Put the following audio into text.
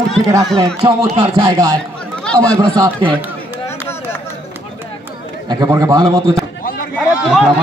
থেকে রাখলেন চমৎকার জায়গায় অভয় প্রসাদকে, একে অপরকে ভালো মতো।